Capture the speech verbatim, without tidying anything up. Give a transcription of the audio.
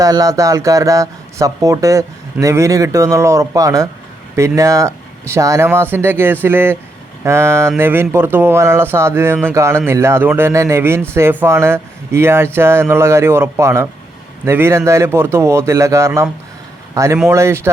ഇഷ്ടമല്ലാത്ത ആൾക്കാരുടെ സപ്പോർട്ട് നെവീന് കിട്ടുമെന്നുള്ള ഉറപ്പാണ്. പിന്നെ ഷാനവാസിന്റെ കേസിൽ നെവീൻ പുറത്തു പോകാനുള്ള സാധ്യതയൊന്നും കാണുന്നില്ല. അതുകൊണ്ട് തന്നെ നെവീൻ സേഫാണ് ഈ ആഴ്ച എന്നുള്ള കാര്യം ഉറപ്പാണ്. നെവീൻ എന്തായാലും പുറത്തു പോകത്തില്ല. കാരണം അനുമോളെ ഇഷ്ടം.